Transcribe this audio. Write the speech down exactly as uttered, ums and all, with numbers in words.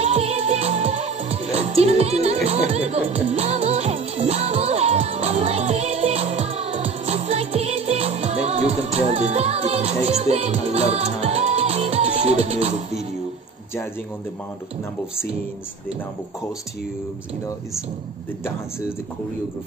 Then you can tell them it takes them a lot of time to shoot a music video, judging on the amount of number of scenes, the number of costumes, you know, it's the dances, the choreography.